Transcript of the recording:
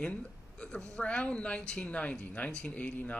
In around 1990, 1989,